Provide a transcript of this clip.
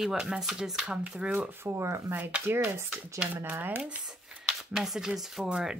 What messages come through for my dearest Geminis. Messages for